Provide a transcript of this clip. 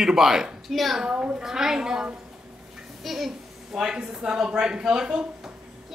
You to buy it? No. Kind of. Mm-mm. Why? Because it's not all bright and colorful?